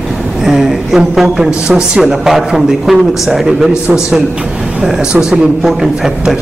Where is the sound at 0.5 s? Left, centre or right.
Centre.